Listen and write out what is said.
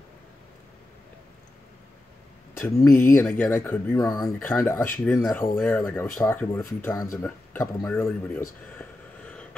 To me, and again, I could be wrong, it kind of ushered in that whole era like I was talking about a few times in a couple of my earlier videos.